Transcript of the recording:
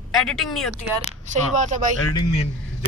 Editing नहीं होती यार, सही बात है भाई। Editing main.